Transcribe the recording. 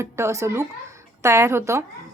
घट्ट असं लूक तयार होतं.